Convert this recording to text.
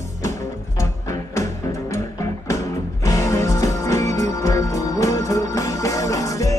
Image defeated, but the words will be there instead.